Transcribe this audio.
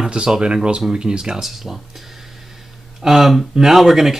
Have to solve integrals when we can use Gauss's law. Now we're going to